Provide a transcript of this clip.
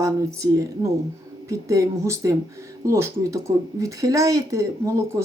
Баноці, ну, під тим густим ложкою тако відхиляєте, молоко.